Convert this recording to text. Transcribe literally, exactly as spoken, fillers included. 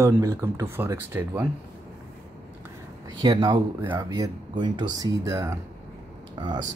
And welcome to Forex Trade One. Here now uh, we are going to see the uh,